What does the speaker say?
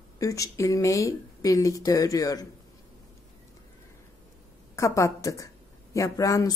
3 ilmeği birlikte örüyorum. Kapattık. Yaprağın.